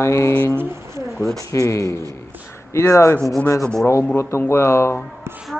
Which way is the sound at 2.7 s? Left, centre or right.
Left.